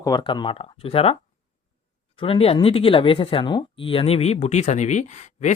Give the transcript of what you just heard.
ఒక వర్క్ అనమాట. చూసారా? చూడండి, అన్నిటికీ ఇలా వేసేసాను. ఈ అనేవి బుటీస్ అనేవి.